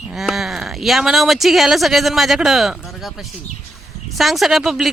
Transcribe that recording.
हा, या म्हणावं मच्छी घ्यायला सगळेजण माझ्याकडं. दर्गापाशी. सांग सगळ्या पब्लिक.